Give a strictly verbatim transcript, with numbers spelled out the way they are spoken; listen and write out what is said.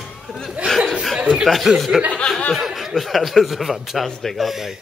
The feathers are, the feathers are fantastic, aren't they?